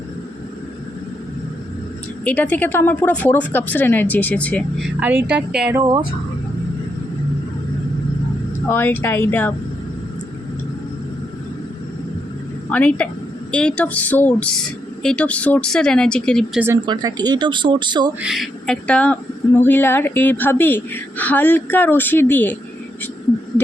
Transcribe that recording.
এটা থেকে তো আমার পুরো ফোর অফ কাপসের এনার্জি এসেছে। আর এটা ট্যারোর all Tide up, অনেকটা eight of swords, eight of সোর্ডসের এনার্জিকে represent করে থাকে। এইট অফ সোর্ডসও একটা মহিলার এইভাবে হালকা রশি দিয়ে।